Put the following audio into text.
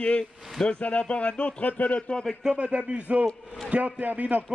Nous allons avoir un autre peloton avec Thomas Damuso qui en termine en